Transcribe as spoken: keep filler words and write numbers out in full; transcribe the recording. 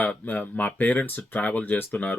మా parents travel చేస్తున్నారు.